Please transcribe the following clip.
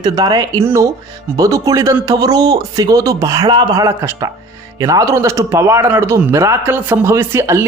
ಇದ್ದಾರೆ. ಇನ್ನು ಬದುಕುಳಿದಂಥವರು ಸಿಗೋದು ಬಹಳ ಬಹಳ ಕಷ್ಟ. ಏನಾದರೂ ಒಂದಷ್ಟು ಪವಾಡ ನಡೆದು ಮಿರಾಕಲ್ ಸಂಭವಿಸಿ ಅಲ್ಲಿ.